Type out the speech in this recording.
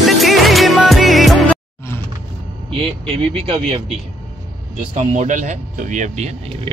ये ABB का VFD है, जो इसका मॉडल है, जो VFD है ना, ये।